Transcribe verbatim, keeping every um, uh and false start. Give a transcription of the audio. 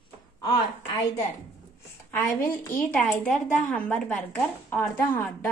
Or either. I will eat either the hamburger or the hot dog.